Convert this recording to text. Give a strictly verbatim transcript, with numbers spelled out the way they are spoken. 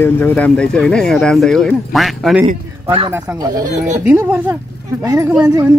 हुन्छ राम दाइ चाहिँ होइन, राम दाइ हो होइन। अनि अञ्जनासँग हजार रुपियाँ दिनुपर्छ बाहिरको मान्छे भने।